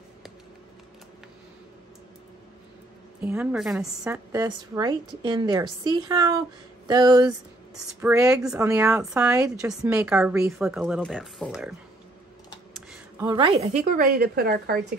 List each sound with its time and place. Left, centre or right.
3.2 s a woman's voice: centre
13.2 s a woman's voice: centre; by 14.8 s right